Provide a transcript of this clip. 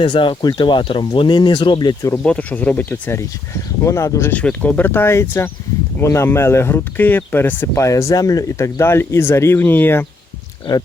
За культиватором вони не зроблять цю роботу, що зробить оця річ. Вона дуже швидко обертається, вона меле грудки, пересипає землю і так далі, і зарівнює.